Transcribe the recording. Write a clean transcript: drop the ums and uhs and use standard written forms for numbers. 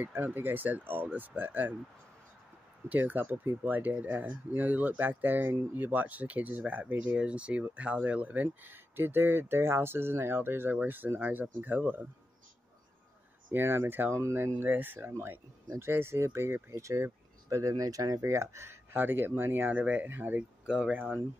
I don't think I said all this, but to a couple people I did, you know, you look back there and you watch the kids' rap videos and see how they're living. Dude, their houses and their elders are worse than ours up in Covelo. You know, and I've been telling them this, and I'm like, don't you see a bigger picture? But then they're trying to figure out how to get money out of it and how to go around.